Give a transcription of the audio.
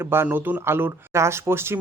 বা নতুন আলুর চাষ পশ্চিম।